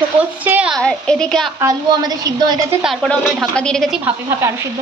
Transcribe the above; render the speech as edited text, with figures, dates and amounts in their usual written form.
কষছে, আর এদিকে আলু আমাদের সিদ্ধ হয়ে গেছে, তারপরে আমরা ঢাকা দিয়ে রেখেছি, ভাপে ভাপে আরও সিদ্ধ।